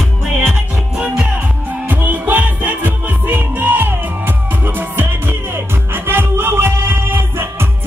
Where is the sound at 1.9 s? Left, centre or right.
Right.